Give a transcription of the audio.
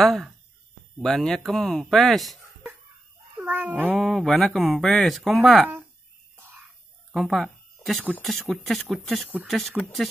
Ah, bannya kempes. Oh, bannya kempes. Kompak. Kompak. Ces kuces kuces kuces kuces kuces.